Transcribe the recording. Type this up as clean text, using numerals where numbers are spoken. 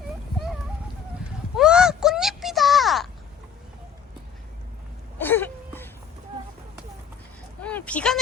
우와, 꽃잎이다. 응, 비가.